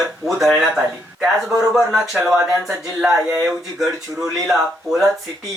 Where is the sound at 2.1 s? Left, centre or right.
Centre.